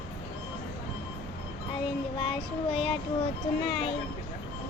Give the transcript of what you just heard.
అదేంది వాష్రూమ్ పోయి అటు పోతున్నాయి.